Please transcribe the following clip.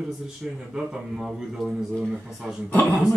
Разрешение, да, там на видалення зелених насаджень. Там.